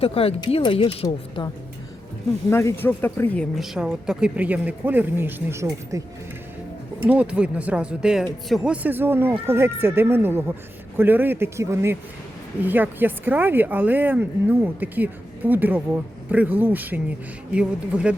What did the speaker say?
Така як біла, є жовта. Ну, навіть жовта приємніша. От такий приємний колір, ніжний жовтий. Ну, от видно зразу, де цього сезону колекція, де минулого. Кольори такі вони як яскраві, але, ну, такі пудрово приглушені. І от виглядають.